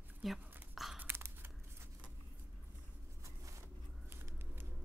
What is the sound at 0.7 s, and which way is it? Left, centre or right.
Biting, centre.